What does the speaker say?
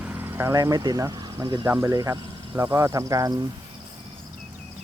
ครั้งแรกไม่ติดเนาะมันจะดำไปเลยครับ เราก็ทำการ